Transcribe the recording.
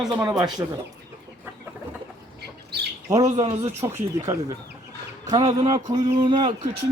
Zamanı başladı. Horozlarınızı çok iyi dikkat edin. Kanadına, kuyruğuna, kıçına.